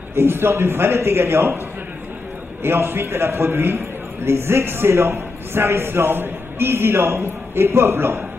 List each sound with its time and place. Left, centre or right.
0.1 s a man's voice: right
2.6 s a man's voice: right